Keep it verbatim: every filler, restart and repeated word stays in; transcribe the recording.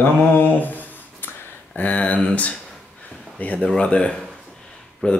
Gummel, and they had their other brother.